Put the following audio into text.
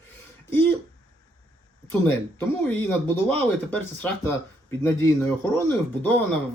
І тунель. Тому її надбудували, і тепер ця шахта під надійною охороною вбудована.